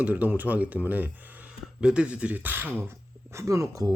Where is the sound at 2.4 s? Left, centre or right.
Right.